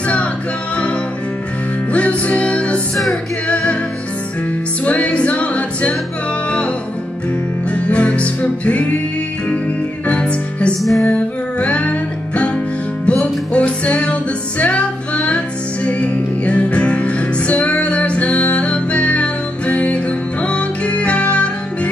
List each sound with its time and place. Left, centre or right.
1.9 s music: left
4.8 s music: left
7.7 s music: left
10.0 s music: left
10.8 s music: centre
11.1 s music: left